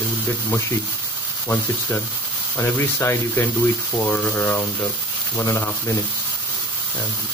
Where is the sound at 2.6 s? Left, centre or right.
Left.